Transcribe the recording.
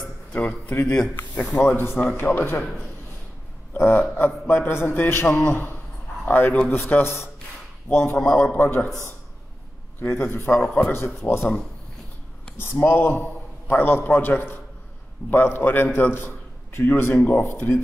To 3D technologies in archaeology. At my presentation, I will discuss one from our projects created with our colleagues. It was a small pilot project, but oriented to using of 3D.